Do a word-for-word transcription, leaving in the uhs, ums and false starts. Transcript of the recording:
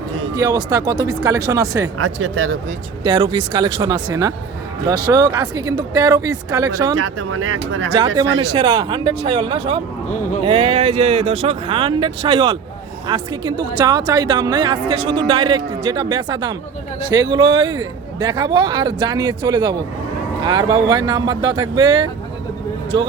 কি অবস্থা, কত পিস কালেকশন আছে? আজকে তেরো পিস। তেরো পিস কালেকশন আছে না দর্শক? আজকে কিন্তু তেরো পিস কালেকশন, যাতে মানে একবারে যাতে মানে সেরা হান্ড্রেড সাইহল না সব? এই যে দর্শক, হান্ড্রেড সাইহল। আজকে কিন্তু চা চাই দাম নাই, আজকে শুধু ডাইরেক্ট যেটা বেচা দাম সেগুলোই দেখাবো আর জানিয়ে চলে যাব। আর বাবু ভাই নাম্বার দেওয়া থাকবে। যোগা।